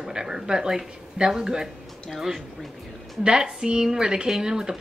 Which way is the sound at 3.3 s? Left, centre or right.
Centre.